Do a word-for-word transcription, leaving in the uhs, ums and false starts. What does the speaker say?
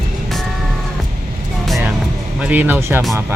Ayan, malinaw siya mga.